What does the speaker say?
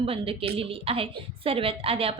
बंद केलेली आहे. सर्वात आधी आपण.